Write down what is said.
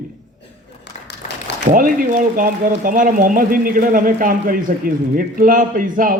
ક્વોલિટીવાળું કામ કરો, તમારા મોંમાંથી નીકળે ને અમે કામ કરી શકીશું એટલા પૈસા.